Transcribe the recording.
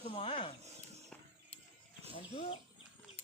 Semua. Lanjut.